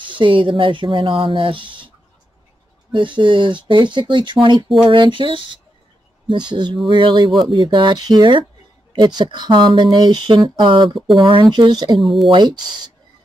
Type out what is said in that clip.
See the measurement on this. This is basically 24 inches. This is really what we got here. It's a combination of oranges and whites.